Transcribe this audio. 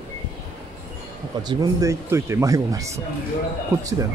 なんか自分で言っといて迷子になりそう。こっちだよ。